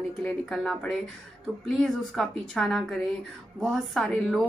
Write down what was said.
के लिए निकलना पड़े, तो प्लीज़ उसका पीछा ना करें। बहुत सारे लोग।